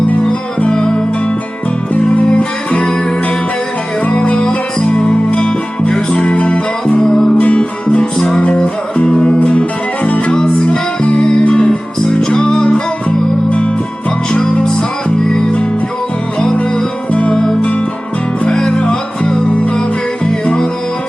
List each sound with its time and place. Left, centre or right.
0.7 s music: left
2.0 s music: left
4.1 s music: left
7.0 s music: centre
7.3 s music: left
9.4 s music: left
10.3 s music: centre
17.1 s music: left
17.3 s music: centre